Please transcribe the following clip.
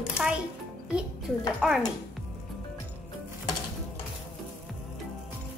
Tie it to the army.